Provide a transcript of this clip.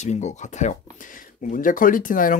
것 같아요. 뭐 문제 퀄리티나 이런.